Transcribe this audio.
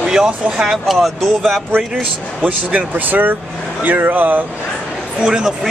We also have dual evaporators, which is going to preserve your food in the